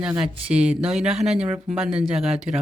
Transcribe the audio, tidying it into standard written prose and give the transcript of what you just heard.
같이 너희는 하나님을 본받는 자가 되라.